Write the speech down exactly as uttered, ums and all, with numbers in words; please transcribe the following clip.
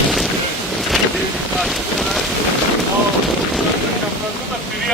Evet. Sağ olun. Çaprazda da.